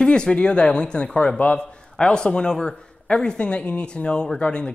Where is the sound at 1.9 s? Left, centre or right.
Left.